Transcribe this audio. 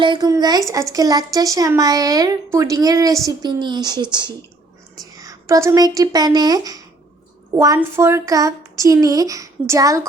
আলাইকুম গাইস, আজকে লাচ্চা সেমাইয়ের পুডিংয়ের রেসিপি নিয়ে এসেছি। প্রথমে একটি প্যানে 1/4 কাপ চিনি জাল।